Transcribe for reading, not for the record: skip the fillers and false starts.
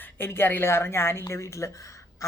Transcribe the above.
എനിക്കറിയില്ല. കാരണം ഞാനില്ല വീട്ടിൽ.